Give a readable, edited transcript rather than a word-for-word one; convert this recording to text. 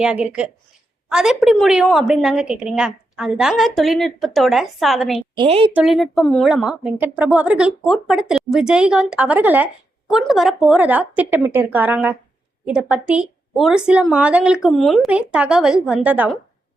வெளியாகிருக்கு. அது எப்படி முடியும் அப்படின்னு தாங்க கேக்குறீங்க. அதுதாங்க தொழில்நுட்பத்தோட சாதனை. ஏஐ தொழில்நுட்பம் மூலமா வெங்கட் பிரபு அவர்கள் கோட் படத்தில் விஜயகாந்த் அவர்களை கொண்டு வர போறதா திட்டமிட்டு இருக்காராங்க. இதை பத்தி ஒரு சில மாதங்களுக்கு முன்பே தகவல் வந்ததாகவும்.